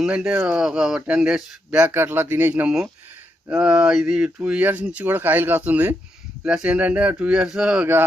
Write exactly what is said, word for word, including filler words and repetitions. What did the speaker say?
ఉందంటే ఒక ten days back అట్లా తినేసినాము. ఆ, ఇది టూ ఇయర్స్ నుంచి కూడా కాయలు కాస్తుంది. ప్లస్ ఏంటంటే టూ ఇయర్స్.